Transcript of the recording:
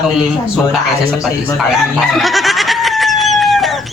Suka kaysa sa patis para.